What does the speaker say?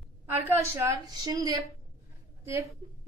Arkadaşlar, şimdi de.